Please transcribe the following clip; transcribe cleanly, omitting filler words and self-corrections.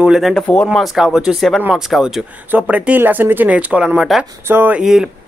లేదంటే 4 మార్క్స్ కావచ్చు, 7 మార్క్స్ కావచ్చు. సో ప్రతి లెసన్ నుంచి నేర్చుకోవాలన్నమాట. సో ఈ